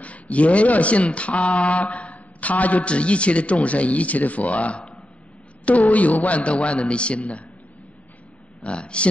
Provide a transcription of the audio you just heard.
也要信他，他就指一切的众生，一切的佛啊，都有万德万能的心呢，啊，心。